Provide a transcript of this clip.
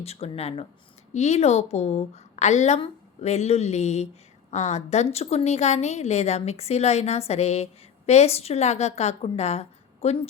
వేయించుకున్నాను. ఈలోపు అల్లం వెల్లుల్లి దంచుకుని కానీ లేదా మిక్సీలో అయినా సరే పేస్ట్ లాగా కాకుండా కొంచెం.